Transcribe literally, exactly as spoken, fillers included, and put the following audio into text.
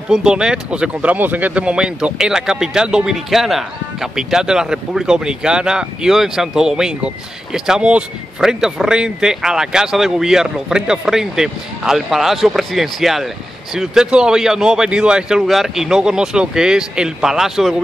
Punto net, nos encontramos en este momento en la capital dominicana, capital de la República Dominicana, y hoy en Santo Domingo. Y estamos frente a frente a la Casa de Gobierno, frente a frente al Palacio Presidencial. Si usted todavía no ha venido a este lugar y no conoce lo que es el Palacio de Gobierno,